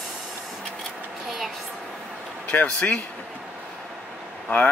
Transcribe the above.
KFC. KFC? All